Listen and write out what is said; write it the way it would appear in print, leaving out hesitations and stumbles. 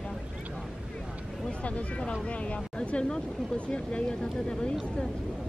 Au stade qu'on a ouvert hier. Actuellement, pour qu'on considère qu'il y a eu attentat terroriste.